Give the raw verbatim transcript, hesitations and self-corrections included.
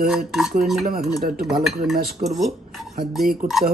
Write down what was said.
ঠিক করে নিলাম। এখন এটা একটু ভালো করে ম্যাশ করব, হাত দিয়ে করতে হবে।